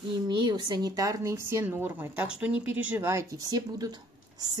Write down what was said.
Имею санитарные все нормы, так что не переживайте, все будут.